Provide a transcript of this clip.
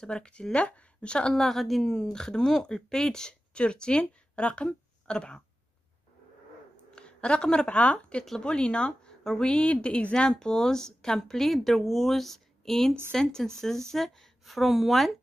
تبارك الله. ان شاء الله غادي نخدموا ال page 13 رقم 4. رقم 4 كيطلبوا لينا read the examples, complete the words in sentences from 1.